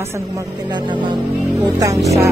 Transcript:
Ko mga katindahan na mag-utang sa